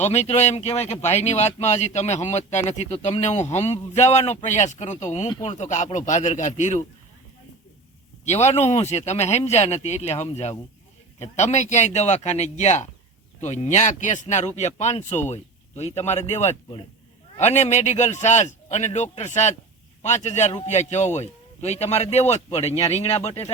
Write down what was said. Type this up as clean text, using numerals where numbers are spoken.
તો મિત્રો, એમ કહેવાય કે ભાઈની વાતમાં હજી તમે સમજતા નથી, તો તમને હું સમજાવવાનો પ્રયાસ કરું તો હું કોણ? તો કે આપણો ભાદરકા ધીરુ. કહેવાનું શું છે, તમે સમજ્યા નથી એટલે સમજાવું કે તમે ક્યાંય દવાખાને ગયા તો ન્યા કેસના રૂપિયા 500 હોય તો એ તમારે દેવા જ પડે, અને મેડિકલ ચાર્જ અને ડૉક્ટર ચાર્જ 5000 રૂપિયા કયો હોય તો એ તમારે દેવો જ પડે. ત્યાં રીંગણા બટેટા.